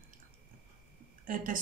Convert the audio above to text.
Этой.